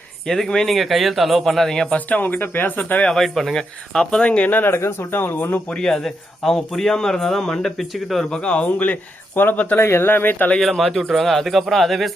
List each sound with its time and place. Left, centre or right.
0.3 s speech: centre
2.0 s speech: left
3.2 s speech: centre; by 4.7 s left
4.7 s speech: left
5.6 s speech: centre
5.9 s speech: centre
8.3 s speech: centre
9.8 s speech: left
10.6 s speech: centre